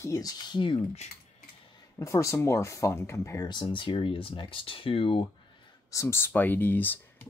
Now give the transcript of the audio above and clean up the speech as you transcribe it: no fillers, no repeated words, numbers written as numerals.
He is huge. And for some more fun comparisons, here he is next to some Spideys.